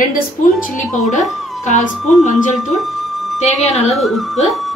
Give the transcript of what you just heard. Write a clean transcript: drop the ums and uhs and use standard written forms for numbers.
2 spoon chilli powder, 1/4 spoon மஞ்சள் தூள், தேவையான அளவு உப்பு.